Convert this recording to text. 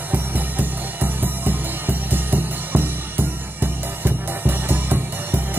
(no speech)